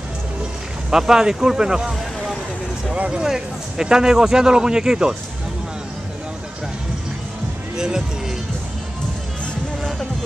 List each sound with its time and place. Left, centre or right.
0.8 s speech: centre
2.9 s a sound: right
3.2 s speech: centre
7.7 s speech: centre